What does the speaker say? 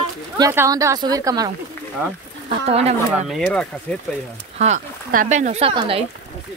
¿Y hasta dónde va a subir, camarón? ¿Ah? ¿Hasta dónde va a la mera caseta, hija. Ajá, tal vez nos sacan de ahí.